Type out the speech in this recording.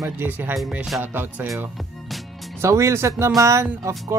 JC Jaime, shoutout sa'yo. Sa wheelset naman, of course,